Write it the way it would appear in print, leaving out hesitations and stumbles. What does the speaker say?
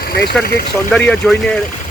નૈસર્ગિક સૌંદર્ય જોઈને.